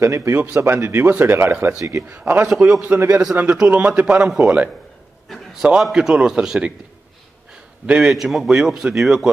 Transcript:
کني په یو پسه باندې د یوه سړي غاړې خلاصېږي. هغه خو یو پسه نبی علیه السلام د ټول امت لپاره هم ښوولی، ثواب کې ټول ورسره شریک دي. دی وایي چې موږ به یو پسه د یوې.